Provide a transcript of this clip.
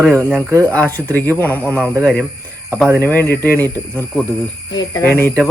ഞങ്ങൾക്ക് ആശുപത്രിക്ക് പോകണം ഒന്നാമത്തെ കാര്യം. അപ്പൊ അതിന് വേണ്ടിയിട്ട് എണീറ്റ് കൊതുക് എണീറ്റ.